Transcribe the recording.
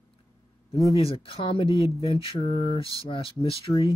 The movie is a comedy adventure slash mystery.